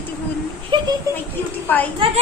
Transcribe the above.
My cutie pie.